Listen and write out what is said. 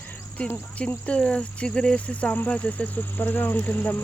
చింత చిగురేసి సాంబార్ చేస్తే సూపర్గా ఉంటుందమ్మా.